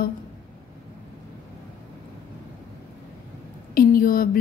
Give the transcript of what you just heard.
In your